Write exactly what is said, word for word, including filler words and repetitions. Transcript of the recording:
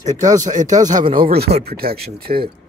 It does, it does have an overload protection too.